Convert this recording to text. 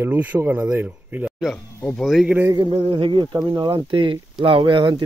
El uso ganadero. Mira, mira, ¿os podéis creer que en vez de seguir el camino adelante, las ovejas han tirado?